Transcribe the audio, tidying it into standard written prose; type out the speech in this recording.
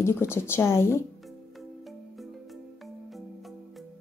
Kijiko cha chai.